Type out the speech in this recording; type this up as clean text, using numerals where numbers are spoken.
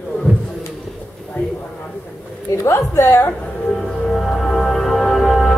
It was there.